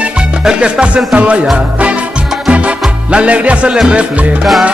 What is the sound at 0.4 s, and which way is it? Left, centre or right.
Music, centre.